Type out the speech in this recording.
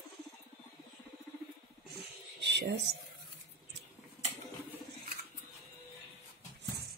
Сейчас.